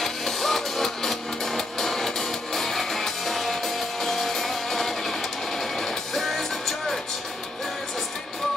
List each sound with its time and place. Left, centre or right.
0.0 s music: centre